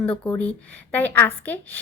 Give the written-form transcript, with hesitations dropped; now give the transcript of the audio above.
করি, তাই আজকে।